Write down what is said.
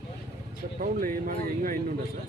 Sir, టౌన్లో ఈ మాదిరిగా ఇంకా ఎన్ని ఉన్నాయి సార్?